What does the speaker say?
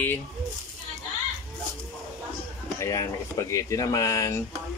Ayan, may spaghetti naman.